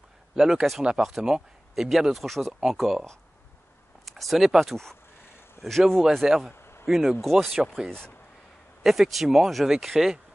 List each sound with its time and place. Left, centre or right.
0.4 s speech: centre
4.2 s speech: centre
6.2 s speech: centre
6.6 s a sound: left
6.9 s speech: centre
8.8 s speech: centre